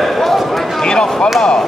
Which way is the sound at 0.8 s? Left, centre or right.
Left.